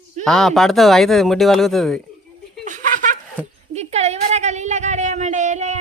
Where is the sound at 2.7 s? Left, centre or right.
Right.